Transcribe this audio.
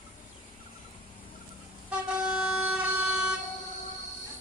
(no speech)